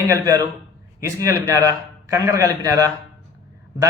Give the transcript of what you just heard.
కలిపారు? ఇసుక కలిపినారా? కంకర కలిపినారా?